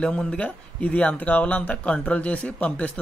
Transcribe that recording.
ముందుగా ఇది ఎంత కావాలో అంత కంట్రోల్ చేసి పంపిస్తుంది.